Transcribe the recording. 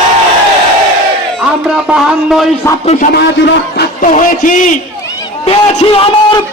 আমরা 52 ছাত্র সমাজ রক্তাক্ত হয়েছি, পেয়েছি অমর।